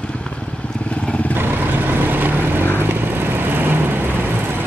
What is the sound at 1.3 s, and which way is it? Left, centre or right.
Vehicle, right.